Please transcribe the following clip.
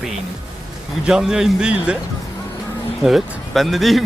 Beynim. Bu canlı yayın değil de. Evet. Ben de değil.